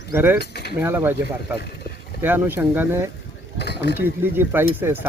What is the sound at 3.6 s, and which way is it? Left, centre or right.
Speech, left.